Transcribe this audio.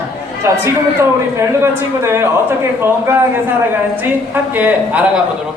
자, 지금부터 우리 벨루가 친구들 어떻게 건강하게 살아가는지 함께 알아가 보도록.